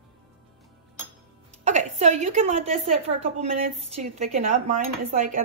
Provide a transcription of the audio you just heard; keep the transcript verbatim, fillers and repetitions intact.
Okay, so you can let this sit for a couple minutes to thicken up. Mine is like at